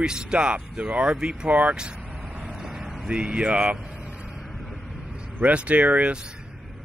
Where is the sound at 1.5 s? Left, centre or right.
Right.